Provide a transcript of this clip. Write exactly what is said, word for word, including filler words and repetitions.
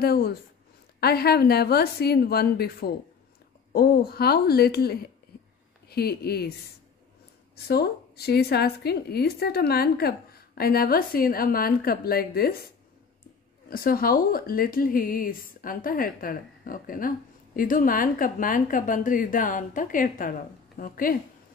The wolf. I have never seen one before. Oh, how little he is. So she is asking, is that a man cub? I never seen a man cub like this. So how little he is ಅಂತ ಹೇಳ್ತಾಳೆ, ಓಕೆನಾ? ಇದು man ಕಬ್, man ಕಬ್ ಅಂದರೆ ಇದಾ ಅಂತ ಕೇಳ್ತಾಳೆ ಅವಳು, ಓಕೆ.